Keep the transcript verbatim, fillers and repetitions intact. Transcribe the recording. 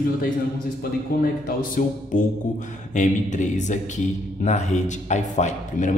Eu vou estar ensinando como vocês podem conectar o seu Poco M três aqui na rede Wi-Fi. Primeiramente,